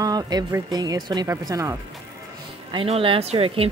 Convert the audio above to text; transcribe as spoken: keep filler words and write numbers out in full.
Everything is twenty-five percent off. I know last year I came